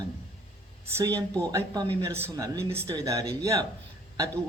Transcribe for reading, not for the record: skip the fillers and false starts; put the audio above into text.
So yan po ay pamimersonal ni Mr. Darryl Yap. At